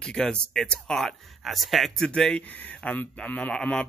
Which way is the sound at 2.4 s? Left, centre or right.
Left.